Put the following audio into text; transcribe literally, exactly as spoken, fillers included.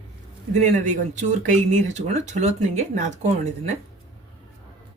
ಇದನ್ನೇನದ ಈಗ ಒಂಚೂರು ಕೈಗೆ ನೀರು ಹಚ್ಕೊಂಡು ಚಲೋತ್ನಂಗೆ ನಾದ್ಕೊಂಡು ಇದನ್ನು.